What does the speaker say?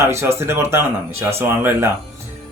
വിശ്വാസത്തിന്റെ പുറത്താണ്. വിശ്വാസമാണല്ലോ എല്ലാം.